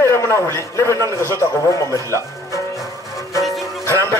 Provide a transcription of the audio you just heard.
Yɛrɛ mana wuli, ne bɛ na nɛgɛso ta k'o bɔ Mamadi la. Ka na n bɛ.